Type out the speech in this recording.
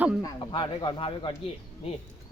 เอาพาดไว้ก่อนพาดไว้ก่อนกี้นี่